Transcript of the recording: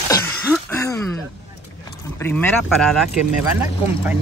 Primera parada que me van a acompañar.